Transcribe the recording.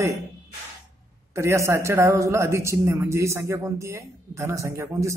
तर या 7च्या डाव्या बाजूला अधिक चिन्ह आहे, म्हणजे ही संख्या कोणती आहे? धनसंख्या. कोणती?